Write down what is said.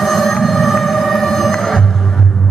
(no speech)